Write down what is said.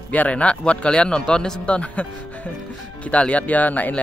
Biar enak buat kalian nonton nih semeton. Kita lihat dia naikin.